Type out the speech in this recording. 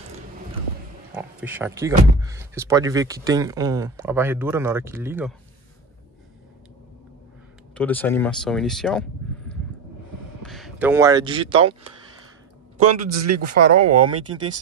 Ó, fechar aqui, galera. Vocês podem ver que tem uma varredura na hora que liga, ó. Toda essa animação inicial. Então o ar é digital. Quando desliga o farol, ó, aumenta a intensidade.